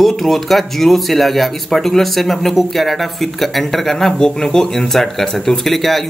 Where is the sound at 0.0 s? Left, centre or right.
Centre.